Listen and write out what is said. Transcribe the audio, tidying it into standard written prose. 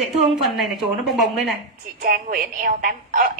Dễ thương, phần này là chỗ nó bồng bồng đây này. Chị Trang Nguyễn eo 8.